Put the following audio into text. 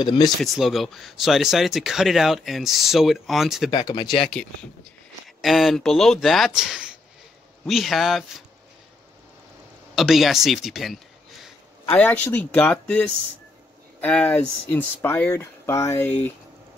The Misfits logo. So I decided to cut it out and sew it onto the back of my jacket. And below that, we have a big ass safety pin. I actually got this as inspired by